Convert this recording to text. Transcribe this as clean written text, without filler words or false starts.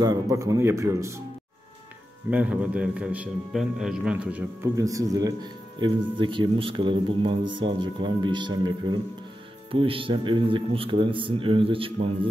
Bakımını yapıyoruz. Merhaba değerli kardeşlerim, ben Ercüment Hoca. Bugün sizlere evinizdeki muskaları bulmanızı sağlayacak olan bir işlem yapıyorum. Bu işlem evinizdeki muskaların sizin önünüze çıkmanızı